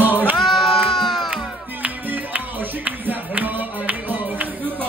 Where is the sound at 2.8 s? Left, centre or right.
Right.